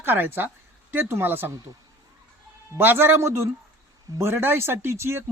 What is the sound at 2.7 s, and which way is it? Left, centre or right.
Speech, right.